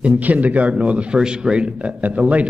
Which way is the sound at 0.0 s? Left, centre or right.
Right.